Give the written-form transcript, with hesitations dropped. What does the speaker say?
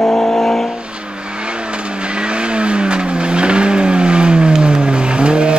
(no speech)